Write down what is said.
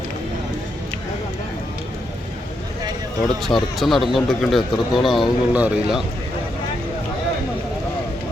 അവിടെ ചർച്ച നടന്നുകൊണ്ടിരിക്കേണ്ടത് എത്രത്തോളം ആവുന്നുള്ള അറിയില്ല.